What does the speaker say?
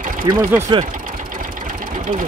Ima za sve. Ima za